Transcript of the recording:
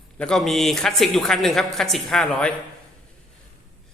แล้วก็มีคลาสสิกอยู่คันหนึ่งครับคลาสสิก500